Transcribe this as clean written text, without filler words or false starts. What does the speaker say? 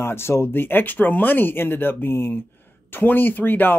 So the extra money ended up being $23.